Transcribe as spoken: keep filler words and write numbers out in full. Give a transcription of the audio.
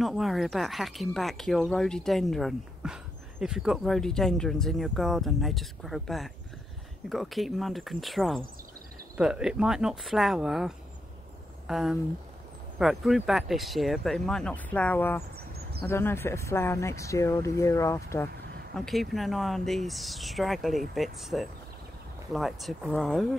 Not worry about hacking back your rhododendron. If you've got rhododendrons in your garden, they just grow back. You've got to keep them under control. But it might not flower. Um, well, it grew back this year, but it might not flower. I don't know if it'll flower next year or the year after. I'm keeping an eye on these straggly bits that like to grow.